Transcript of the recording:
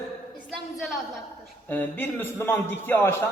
İslam güzel ahlaktır. Bir Müslüman diktiği ağaçtan